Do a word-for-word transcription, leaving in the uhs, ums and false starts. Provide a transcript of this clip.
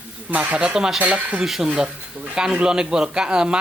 মাথাটা তো মাশাআল্লাহ খুবই সুন্দর, কানগুলো অনেক বড়।